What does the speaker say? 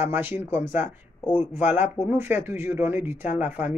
Machine comme ça. Voilà, pour nous faire toujours donner du temps à la famille.